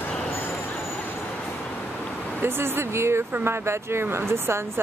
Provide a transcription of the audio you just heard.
This is the view from my bedroom of the sunset.